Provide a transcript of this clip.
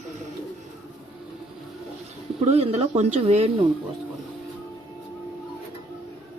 ఇప్పుడు ఇందులో కొంచెం వేడి నూనె పోసుకుందాం.